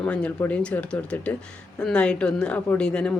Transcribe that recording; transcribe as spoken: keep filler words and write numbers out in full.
മഞ്ഞൾപ്പൊടിയും ചേർത്ത് കൊടുത്തിട്ട് നന്നായിട്ടൊന്ന് ആ പൊടി തന്നെ.